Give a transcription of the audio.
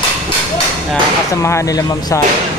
Kasamahan nila Ma'am Sarah.